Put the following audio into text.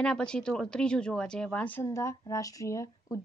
એના પછી તો ત્રીજું જોવા જઈએ વાંસદા રાષ્ટ્રીય.